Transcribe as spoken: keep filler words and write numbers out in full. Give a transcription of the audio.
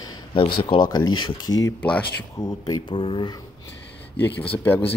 Aí você coloca lixo aqui, plástico, paper. E aqui você pega os